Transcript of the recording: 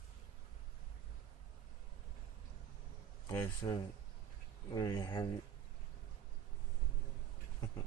This is really heavy.